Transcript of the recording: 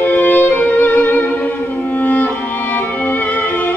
(no speech)